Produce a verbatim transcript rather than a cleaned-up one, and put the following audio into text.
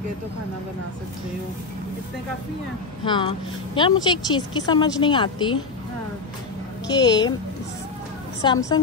तो खाना बना सकते हो। इतने काफ़ी हैं। हाँ यार, मुझे एक चीज़ की समझ नहीं आती हाँ। कि सैमसंग।